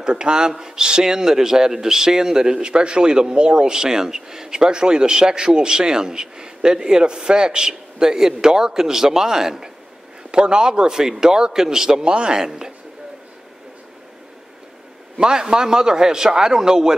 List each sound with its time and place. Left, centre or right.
0.0 s a man's voice: right
15.1 s a man's voice: centre